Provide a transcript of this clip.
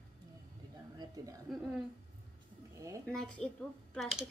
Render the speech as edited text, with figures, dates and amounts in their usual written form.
Ya, di dalam air tidak. Oke. Next itu plastik.